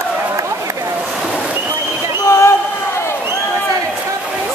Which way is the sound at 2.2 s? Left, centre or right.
Left.